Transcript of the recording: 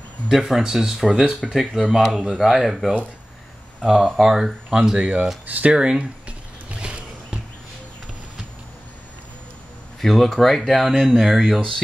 Differences for this particular model that I have built are on the steering. If you look right down in there, you'll see.